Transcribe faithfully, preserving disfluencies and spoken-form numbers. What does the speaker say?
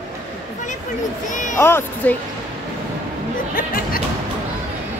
Fallait pas nous dire. Oh, excusez.